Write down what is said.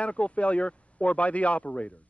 Mechanical failure or by the operator.